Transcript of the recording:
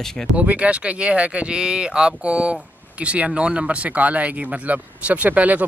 ओबी cash का ये है कि जी आपको किसी अननोन नंबर से कॉल आएगी। मतलब सबसे पहले तो।